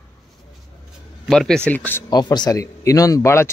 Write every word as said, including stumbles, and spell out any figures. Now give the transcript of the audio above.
Barfi silks offer ಸಾರಿ ಇನ್ನೊಂದು ಭಾಳ.